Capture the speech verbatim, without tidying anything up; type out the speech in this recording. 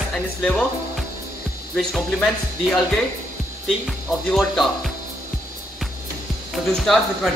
And its flavor, which complements the Earl Grey tea of the vodka. So to start with my